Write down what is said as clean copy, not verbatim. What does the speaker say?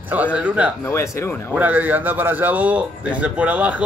¿Te vas a hacer una? Me voy a hacer una. Una que diga, anda para allá, bobo, dice por abajo.